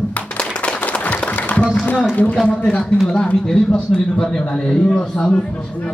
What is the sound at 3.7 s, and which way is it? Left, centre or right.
A man's voice, centre.